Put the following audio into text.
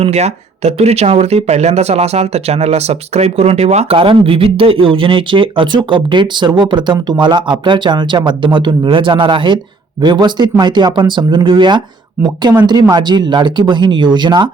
घ्या. तत्पूर्वी चॅनलवरती पहिल्यांदाच आला असाल तर चॅनलला सबस्क्राईब करून ठेवा, कारण विविध योजनेचे अचूक अपडेट सर्वप्रथम तुम्हाला आपल्या चॅनलच्या माध्यमातून मिळत जाणार आहेत. व्यवस्थित माहिती आपण समजून घेऊया. मुख्यमंत्री माझी लाडकी बहीण योजना.